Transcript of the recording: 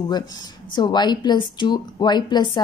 So y plus 2, y plus